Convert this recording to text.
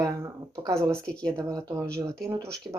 Показувала, скільки я давала того желатину, трошки.